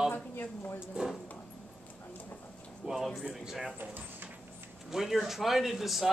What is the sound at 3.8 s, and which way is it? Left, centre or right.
Drawer open or close, right.